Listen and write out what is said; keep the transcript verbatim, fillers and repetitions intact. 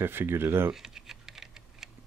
I figured it out.